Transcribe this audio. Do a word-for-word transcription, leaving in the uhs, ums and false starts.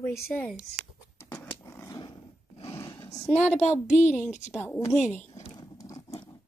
Always says. It's not about beating, it's about winning.